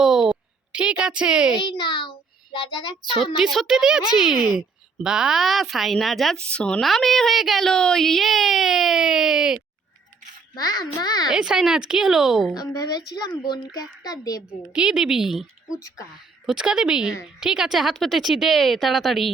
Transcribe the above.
ঠিক আছে। এই নাও রাজার একটা। আমার সত্যি সত্যি একটা। দিয়েছি? বা, সাইনাজ আজ সোনা মেয়ে হয়ে গেল। ইয়ে। মা, মা। এই সাইনাজ, কি হলো? আমি ভেবেছিলাম বোনকে একটা দেবো। কি দিবি? ফুচকা। ফুচকা দিবি? হ্যাঁ। ঠিক আছে, হাত পেতেছি, দে তাড়াতাড়ি।